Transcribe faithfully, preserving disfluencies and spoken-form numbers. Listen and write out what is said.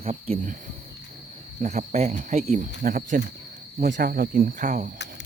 ครับกิน นะครับ แป้งให้อิ่มนะครับ เช่น เมื่อเช้าเรากินข้าว